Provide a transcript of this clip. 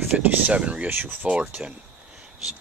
57 reissue Fullerton. It's